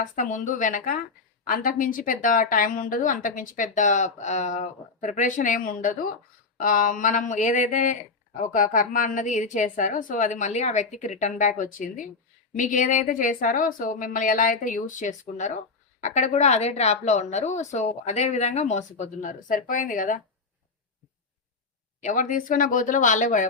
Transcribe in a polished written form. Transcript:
కాస్త ముందు వెనక, అంతకుమించి పెద్ద టైం ఉండదు. అంతకుమించి పెద్ద ప్రిపరేషన్ ఏమి ఉండదు. మనం ఏదైతే ఒక కర్మ అన్నది ఇది చేశారో, సో అది మళ్ళీ ఆ వ్యక్తికి రిటర్న్ బ్యాక్ వచ్చింది. మీకు ఏదైతే చేశారో, సో మిమ్మల్ని ఎలా అయితే యూజ్ చేసుకున్నారో అక్కడ కూడా అదే ట్రాప్లో ఉన్నారు. సో అదే విధంగా మోసపోతున్నారు. సరిపోయింది కదా! ఎవరు తీసుకున్న గోతులో వాళ్ళే.